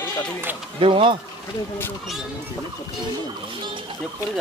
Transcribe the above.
Dewa.